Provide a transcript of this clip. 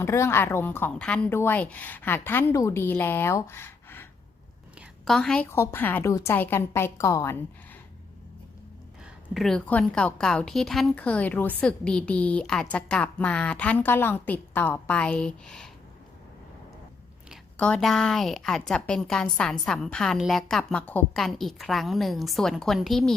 เรื่องอารมณ์ของท่านด้วย หากท่านดูดีแล้ว ก็ให้คบหาดูใจกันไปก่อน หรือคนเก่าๆที่ท่านเคยรู้สึกดีๆ อาจจะกลับมาท่านก็ลองติดต่อไป ก็ได้อาจจะเป็นการสานสัมพันธ์และกลับมาคบกันอีกครั้งหนึ่ง ส่วนคนที่มี